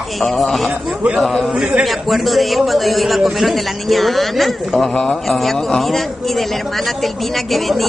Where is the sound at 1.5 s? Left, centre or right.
Right.